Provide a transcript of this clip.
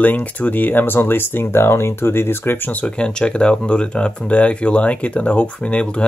Link to the Amazon listing down into the description, so you can check it out and order it up from there if you like it. And I hope I've been able to